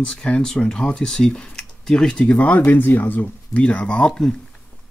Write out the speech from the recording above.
Cancer and Heart Disease die richtige Wahl, wenn Sie also wieder erwarten,